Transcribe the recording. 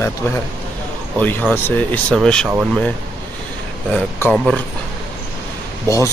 महत्व है। और यहाँ से इस समय सावन में कांवड़ बहुत।